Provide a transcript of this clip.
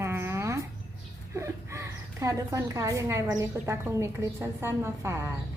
ค่ะทุกคนคะยังไงวันนี้คุณตาคงมีคลิปสั้นๆมาฝาก